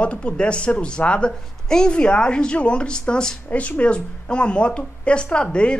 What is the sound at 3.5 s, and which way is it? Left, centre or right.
A woman's voice, left.